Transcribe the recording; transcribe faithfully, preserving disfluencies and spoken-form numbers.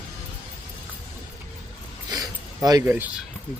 Hi guys.